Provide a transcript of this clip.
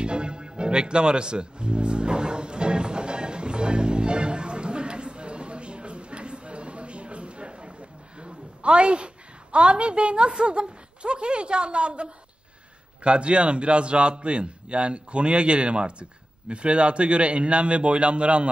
Reklam arası. Ay Amil Bey nasıldım? Çok heyecanlandım. Kadriye Hanım biraz rahatlayın. Yani konuya gelelim artık. Müfredata göre enlem ve boylamları anlat.